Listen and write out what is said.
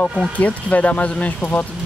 O Conqueto, que vai dar mais ou menos por volta de